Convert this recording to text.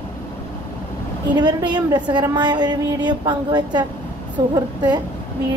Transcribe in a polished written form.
ഇരുവരുടെയും രസകരമായ ഒരു വീഡിയോ പങ്കുവച്ച സുഹൃത്ത്.